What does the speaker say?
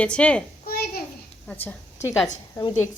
আচ্ছা ঠিক আছে, আমি দেখছি।